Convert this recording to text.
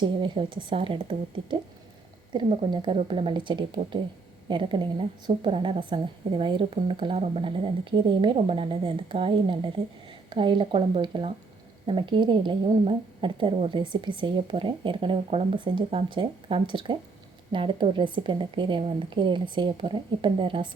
வேக வச்ச சாறு எடுத்து ஊற்றிட்டு திரும்ப கொஞ்சம் கருவேப்பிலை மல்லிச்செடியை போட்டு இறக்குனிங்கன்னா சூப்பரான ரசங்க. இது வயிறு புண்ணுக்கெல்லாம் ரொம்ப நல்லது. அந்த கீரையுமே ரொம்ப நல்லது. அந்த காய் நல்லது. காயில் குழம்பு வைக்கலாம். நம்ம கீரையிலையும் நம்ம அடுத்த ஒரு ரெசிபி செய்ய போகிறேன். ஏற்கனவே ஒரு குழம்பு செஞ்சு காமிச்சிருக்கேன். நான் அடுத்த ஒரு ரெசிபி அந்த கீரையை வந்து கீரையில் செய்ய போகிறேன். இப்போ இந்த ரசம்.